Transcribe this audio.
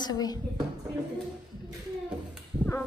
سوي.